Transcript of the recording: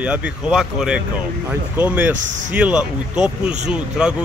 Ja bih ovako rekao, kome je sila u Topuzu, tragovi.